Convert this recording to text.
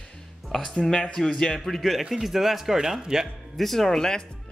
Auston Matthews, yeah, pretty good. I think it's the last card, huh? Yeah, this is our last.